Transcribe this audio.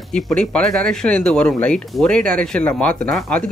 இப்படி பல டைரக்ஷன்ல இருந்து வரும் லைட் ஒரே டைரக்ஷன்ல மாத்தினா அதுக்கு